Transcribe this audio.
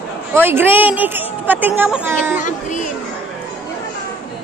Oy, green! Patinga mo na. Gitna ang green.